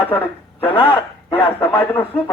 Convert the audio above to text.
પાછળ જનાર એ આ સમાજનું શું?